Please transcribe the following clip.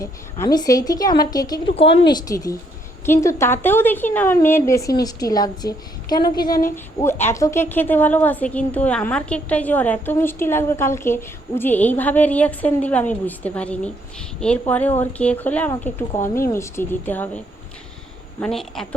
আমি সেই থেকে আমার কেকে একটু কম মিষ্টি দিই, কিন্তু তাতেও দেখি না আমার মেয়ের বেশি মিষ্টি লাগছে। কেন কি জানে? ও এত কেক খেতে ভালোবাসে, কিন্তু ওই আমার কেকটাই যে ওর এত মিষ্টি লাগবে কালকে, ও যে এইভাবে রিয়াকশান দিবে আমি বুঝতে পারিনি। এরপরে ওর কেক হলে আমাকে একটু কমই মিষ্টি দিতে হবে, মানে এত।